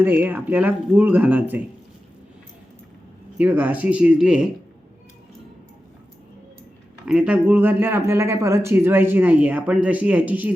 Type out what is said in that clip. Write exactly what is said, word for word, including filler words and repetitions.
आपल्याला गूळ घालायचं आहे. ही बघा, अशी शिजली आहे. आणि आता गूळ घातल्यावर आपल्याला काय परत शिजवायची नाही आहे. आपण जशी ह्याची शिज.